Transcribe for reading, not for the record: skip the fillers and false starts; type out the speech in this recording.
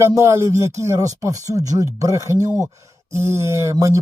Каналів, які розповсюджують брехню і маніпуляції.